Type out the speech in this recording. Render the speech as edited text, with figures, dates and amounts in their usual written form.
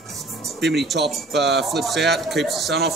Bimini top flips out, keeps the sun off.